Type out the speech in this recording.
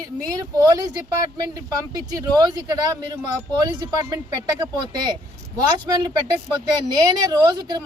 మీరు police department పంపించి రోజు ఇక్కడ మీరు పోలీస్ డిపార్ట్మెంట్ పెట్టకపోతే, వాచ్మెన్లు పెట్టకపోతే నేనే రోజు ఇక్కడ.